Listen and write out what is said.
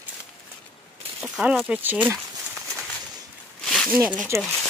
Rov qab los pem tsev no. Niam lawv tseem.